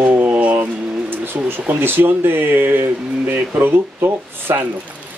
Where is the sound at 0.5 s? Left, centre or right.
Right.